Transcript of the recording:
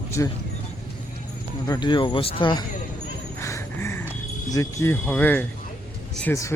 যে মোটামুটি অবস্থা যে কি হবে, শেষ।